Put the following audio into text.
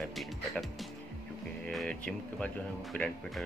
Peanut butter, क्योंकि gym के बाद जो है वो पीनट बटर।